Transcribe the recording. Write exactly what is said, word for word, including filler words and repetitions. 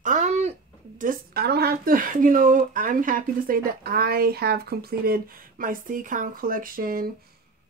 Um, this, I don't have to, you know, I'm happy to say that I have completed my Seacown collection.